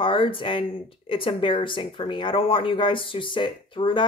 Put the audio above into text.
Cards, and it's embarrassing for me. I don't want you guys to sit through that.